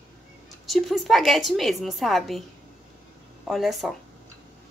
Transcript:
Tipo um espaguete mesmo, sabe? Olha só.